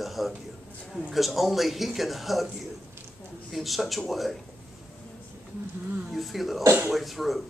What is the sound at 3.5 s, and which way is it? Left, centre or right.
Speech, centre.